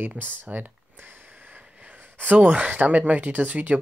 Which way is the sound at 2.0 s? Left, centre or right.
Right.